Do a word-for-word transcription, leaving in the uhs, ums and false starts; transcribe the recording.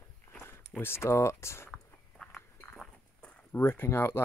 We start ripping out that.